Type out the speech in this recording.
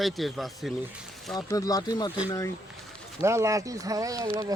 টের পাচ্ছি নি। আপনার লাঠি মাটি নাই? না, লাঠি ছাড়াই আল্লাহ।